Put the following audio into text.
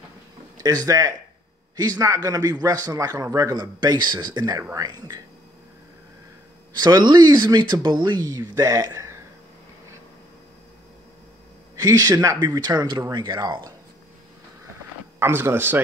is that he's not going to be wrestling like on a regular basis in that ring. So it leads me to believe that he should not be returning to the ring at all. I'm just going to say